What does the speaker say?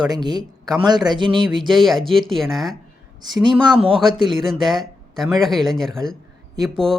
தொடங்கி கமல், ரஜினி, விஜய், அஜித் என சினிமா மோகத்தில் இருந்த தமிழக இளைஞர்கள் இப்போ.